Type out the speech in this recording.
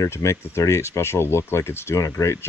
To make the 38 Special look like it's doing a great job.